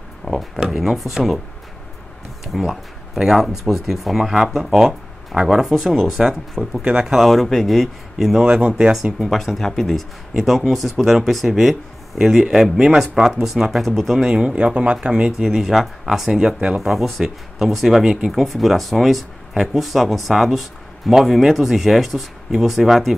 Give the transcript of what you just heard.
Ó, peraí, não funcionou. Vamos lá. Pegar o dispositivo de forma rápida, ó. Agora funcionou, certo? Foi porque naquela hora eu peguei e não levantei assim com bastante rapidez. Então, como vocês puderam perceber, ele é bem mais prático, você não aperta botão nenhum e automaticamente ele já acende a tela para você. Então você vai vir aqui em configurações, recursos avançados, movimentos e gestos, e você vai ativar.